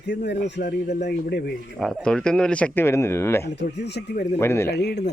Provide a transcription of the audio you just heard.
വരുന്ന സ്ലറി ഇതെല്ലാം ഇവിടെ ഉപയോഗിക്കും. തൊഴുത്തിൽ നിന്ന് വലിയ ശക്തി വരുന്നില്ലല്ലോ അല്ലേ? തൊഴുത്തിൽ ശക്തി വരുന്നില്ല. വരുന്നില്ല.